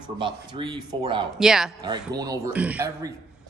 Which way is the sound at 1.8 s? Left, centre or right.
Centre.